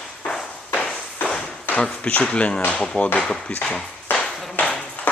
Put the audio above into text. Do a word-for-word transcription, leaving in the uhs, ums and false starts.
Как впечатление по поводу подписки? Нормально.